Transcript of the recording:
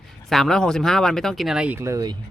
365 วันไม่ต้องกินอะไรอีกเลย